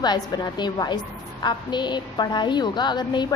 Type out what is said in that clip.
Voice बनाते हैं। Voice आपने पढ़ा ही होगा, अगर नहीं पढ़ा।